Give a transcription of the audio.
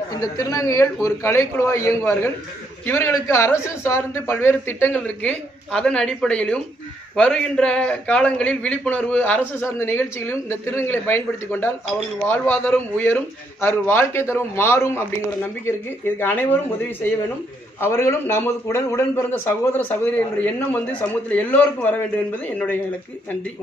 இந்த திருநங்கைகள் ஒரு கலைக்குழுவாக இயங்குவார்கள். இவர்களுக்கு அரசு சார்ந்து பல்வேறு திட்டங்கள் இருக்கு. அதன் அடிப்படையிலும் வருகின்ற காலங்களில் விழிப்புணர்வு அரசு சார்ந்த நிகழ்ச்சிகளையும் இந்த திருநங்கைகளை பயன்படுத்தி கொண்டால் அவர்கள் வாழ்வாதாரம் உயரும், அவர்கள் வாழ்க்கை தரம் மாறும் அப்படிங்கிற ஒரு நம்பிக்கை இருக்குது. இதுக்கு அனைவரும் உதவி செய்ய வேண்டும். அவர்களும் நமது உடன் பிறந்த சகோதர சகோதரி என்ற எண்ணம் வந்து சமூகத்தில் எல்லோருக்கும் வர வேண்டும் என்பது என்னுடைய இலக்கு. நன்றி.